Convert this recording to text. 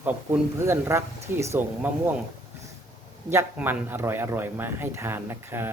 ขอบคุณเพื่อนรักที่ส่งมะม่วง ยักษ์มันอร่อยๆมาให้ทานนะคะ